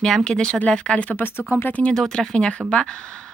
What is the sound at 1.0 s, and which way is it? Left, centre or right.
Speech, left.